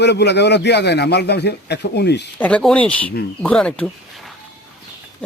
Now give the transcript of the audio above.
বলে বলা যায়, ওরা দেওয়া যায় না। মাল দাম 119। 1,19,000। ঘুরান একটু।